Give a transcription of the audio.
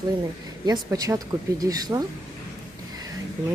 Я спочатку підійшла, і